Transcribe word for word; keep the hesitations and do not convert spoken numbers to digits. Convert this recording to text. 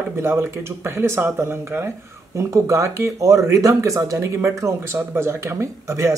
बिलावल के जो पहले सात अलंकार हैं उनको गा के और रिदम के साथ यानी कि मेट्रोनोम के साथ बजा के हमें अभ्यास।